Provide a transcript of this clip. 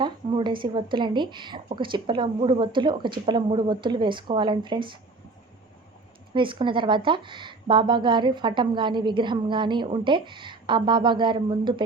మూడేసి ఒత్తులండి. ఒక చిప్పలో 3 ఒత్తులు, ఒక చిప్పలో 3 ఒత్తులు వేసుకోవాలండి ఫ్రెండ్స్. వేసుకున్న తర్వాత బాబాగారి పటం కానీ విగ్రహం కానీ ఉంటే ఆ బాబాగారి ముందు.